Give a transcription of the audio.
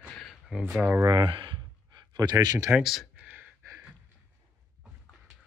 Of our flotation tanks.